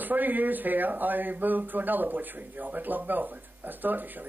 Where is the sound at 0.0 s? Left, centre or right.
Right.